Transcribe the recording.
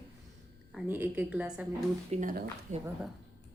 आणि एक एक ग्लास आम्ही दूध पिणार आहोत. हे बघा.